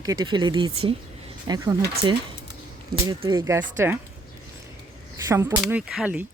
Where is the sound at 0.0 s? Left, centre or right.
Centre.